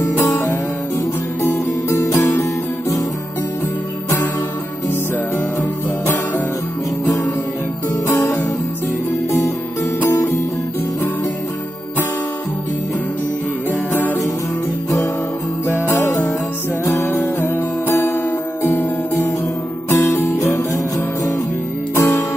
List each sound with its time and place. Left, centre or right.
0.0 s music: left
1.4 s music: left
8.2 s music: left
10.1 s music: left
13.7 s music: left
15.6 s music: left
21.9 s music: left